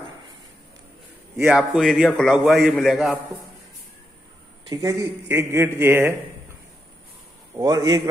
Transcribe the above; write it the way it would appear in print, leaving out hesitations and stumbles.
ये आपको एरिया खुला हुआ है, ये मिलेगा आपको, ठीक है जी। एक गेट ये है और एक।